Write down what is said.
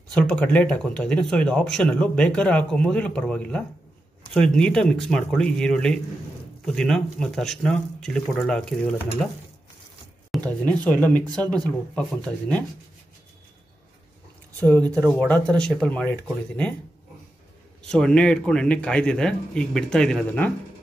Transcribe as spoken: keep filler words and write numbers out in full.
ಸ್ವಲ್ಪ ಕಡಲೆ ಹಿಟ್ಟು ಹಾಕ್ಕೊತಾ ಇದ್ದೀನಿ. ಸೊ ಇದು ಆಪ್ಷನಲ್ಲು, ಬೇಕಾದ್ರೆ ಹಾಕೊಬೋದು, ಇಲ್ಲ ಪರವಾಗಿಲ್ಲ. ಸೊ ಇದು ನೀಟಾಗಿ ಮಿಕ್ಸ್ ಮಾಡ್ಕೊಳ್ಳಿ. ಈರುಳ್ಳಿ, ಪುದೀನ ಮತ್ತು ಅರಿಶಿನ, ಚಿಲ್ಲಿ ಪೌಡರೆಲ್ಲ ಹಾಕಿದ್ದೀವಲ್ಲ ಅದನ್ನೆಲ್ಲ ಹಾಕ್ಕೊತಾ ಇದ್ದೀನಿ. ಸೊ ಎಲ್ಲ ಮಿಕ್ಸ್ ಆದಮೇಲೆ ಸ್ವಲ್ಪ ಉಪ್ಪು ಹಾಕ್ಕೊತಾ ಇದ್ದೀನಿ. ಸೊ ಈ ಥರ ವಡ ಥರ ಶೇಪಲ್ಲಿ ಮಾಡಿ ಇಟ್ಕೊಂಡಿದ್ದೀನಿ. ಸೊ ಎಣ್ಣೆ ಇಟ್ಕೊಂಡು ಎಣ್ಣೆ ಕಾಯ್ದಿದೆ, ಈಗ ಬಿಡ್ತಾ ಇದ್ದೀನಿ ಅದನ್ನು.